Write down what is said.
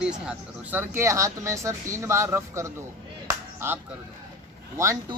से हाथ करो। सर के हाथ में सर 3 बार रफ कर दो, आप कर दो। 1 2।